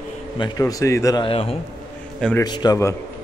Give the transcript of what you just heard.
मैस्टोर से इधर आया हूँ एमिरेट्स टावर।